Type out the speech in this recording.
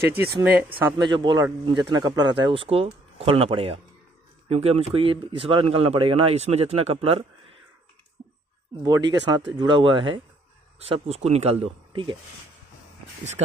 Chassis में साथ में जो बॉलर जितना कपलर आता है उसको खोलना पड़ेगा, क्योंकि मुझको ये इस बार निकालना पड़ेगा ना। इसमें जितना कपलर बॉडी के साथ जुड़ा हुआ है सब उसको निकाल दो, ठीक है। इसका।